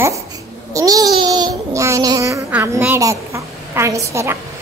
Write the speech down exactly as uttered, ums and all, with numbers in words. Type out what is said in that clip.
ഇനി ഞാൻ അമ്മയുടെ ഒക്കെ കാണിച്ചു തരാം.